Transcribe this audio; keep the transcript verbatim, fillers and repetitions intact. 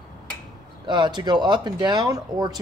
uh, to go up and down or to